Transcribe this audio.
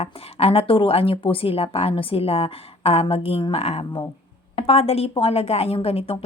Naturuan niyo po sila paano sila maging maamo. Napakadali pong alagaan yung ganitong